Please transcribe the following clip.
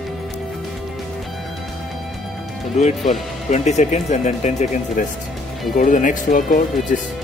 So do it for 20 seconds and then 10 seconds rest. We'll go to the next workout, which is